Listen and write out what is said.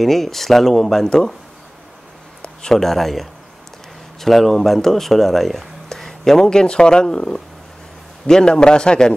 Ini selalu membantu saudaranya. Selalu membantu saudaranya. Ya mungkin seorang dia tidak merasakan.